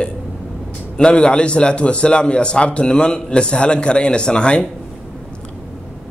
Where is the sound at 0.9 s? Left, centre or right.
Centre.